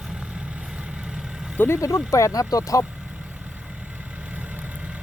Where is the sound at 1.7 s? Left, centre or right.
Left.